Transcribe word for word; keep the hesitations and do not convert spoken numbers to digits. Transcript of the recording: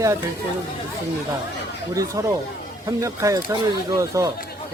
될 줄 믿습니다. 우리 서로 협력하여 선을 이루어서.